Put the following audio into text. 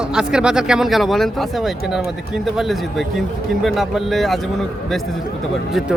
আজকের বাজার কেমন গেল বলেন তো? আচ্ছা ভাই, কেনার মধ্যে কিনতে পারলে জিতবে, কিনবে না পারলে আজীবন বেচতে জিত করতে পারবে। জিততে।